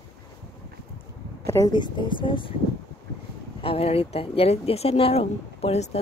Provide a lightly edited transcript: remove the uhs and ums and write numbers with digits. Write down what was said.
Tres bisteces. A ver, ahorita, ya cenaron, por eso.